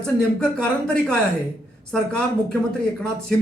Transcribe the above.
याचं नेमकं कारण तरी काय आहे? सरकार, मुख्यमंत्री एकनाथ शिंदे.